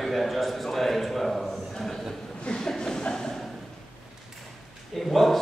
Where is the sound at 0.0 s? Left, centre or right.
Centre.